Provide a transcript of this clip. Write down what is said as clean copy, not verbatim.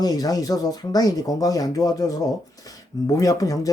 이상이 있어서 상당히 이제 건강이 안 좋아져서 몸이 아픈 형제.